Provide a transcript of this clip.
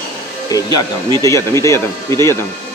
Ellatan, mite yatan, mite yatan, mite yatan.